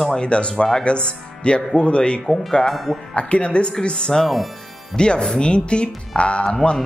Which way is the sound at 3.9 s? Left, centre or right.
Left.